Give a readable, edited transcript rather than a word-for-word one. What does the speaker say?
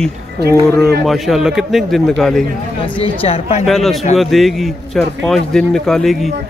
और माशाल्लाह कितने दिन निकालेगी? बस यही 4-5। पहला सुआ देगी, 4-5 दिन निकालेगी।